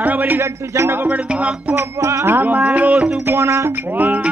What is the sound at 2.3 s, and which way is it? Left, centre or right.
Speech, right.